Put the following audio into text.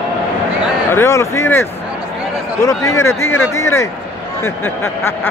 Arriba los Tigres. Puro tigre, tigre, tigre.